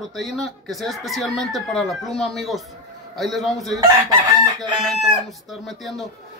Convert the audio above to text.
Proteína que sea especialmente para la pluma, amigos. Ahí les vamos a ir compartiendo qué alimento vamos a estar metiendo.